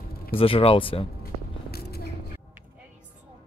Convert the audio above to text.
Зажрался.